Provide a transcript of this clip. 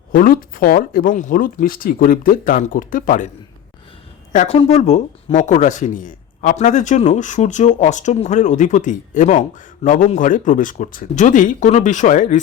হলুদ ফল এবং হলুদ মিষ্টি গরিবদের দান করতে পারেন। এখন বলবো মকর রাশি নিয়ে। আপনাদের জন্য সূর্য অষ্টম ঘরের অধিপতি এবং নবম ঘরে প্রবেশ করছে। যদি কোনো বিষয়ে